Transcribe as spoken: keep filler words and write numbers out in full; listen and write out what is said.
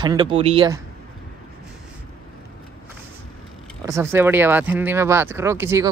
ठंड पूरी है। और सबसे बढ़िया बात, हिंदी में बात करो, किसी को।